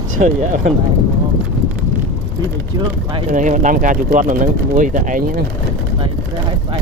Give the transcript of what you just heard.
ជឿយ៉ា ពីទៅជើងបែក គេមកដាំការជូក្រាត់នៅហ្នឹងមួយតែឯងហ្នឹង ស្បែកព្រះហើយស្បែក។